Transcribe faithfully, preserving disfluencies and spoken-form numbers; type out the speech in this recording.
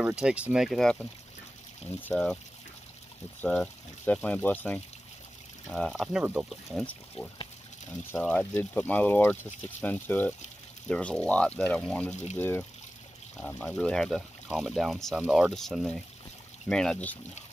It takes to make it happen. And so it's, uh, it's definitely a blessing. Uh, I've never built a fence before, and so I did put my little artistic spin to it. There was a lot that I wanted to do. Um, I really had to calm it down some. The artist in me, man, I just